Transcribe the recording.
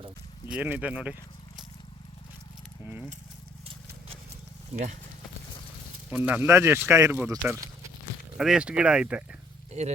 ಏನಿದೆ ನೋಡಿ. ಈಗ. ಒಂದು ಅಂದಾಜು ಎಷ್ಟು ಕಾಯಿ ಇರ್ಬೋದು ಸರ್? ಅದೇ ಎಷ್ಟು ಗಿಡ ಐತೆ?